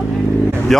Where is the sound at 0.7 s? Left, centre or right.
Centre.